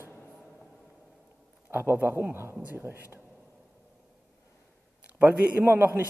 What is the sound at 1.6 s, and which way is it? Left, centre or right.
A man's voice, right.